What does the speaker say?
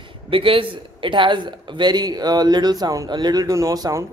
Because it has very little sound, a little to no sound.